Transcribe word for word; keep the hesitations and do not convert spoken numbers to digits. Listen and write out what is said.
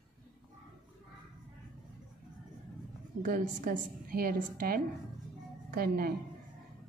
Girls का hair style करना है।